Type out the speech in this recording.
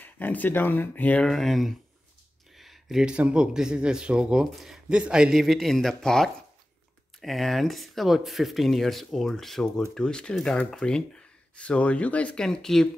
And sit down here and read some book. This is a Sogo. This I leave it in the pot, and this is about 15 years old Sogo too, still dark green. So you guys can keep.